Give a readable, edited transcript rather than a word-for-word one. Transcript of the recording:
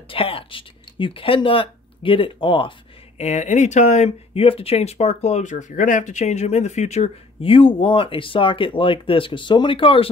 Attached. You cannot get it off. And anytime you have to change spark plugs, or if you're going to have to change them in the future, you want a socket like this, because so many cars